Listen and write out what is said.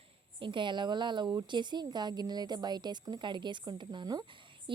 ఇంకా ఎలాగోలా అలా ఊడ్చేసి ఇంకా గిన్నెలు అయితే బయట వేసుకుని కడిగేసుకుంటున్నాను.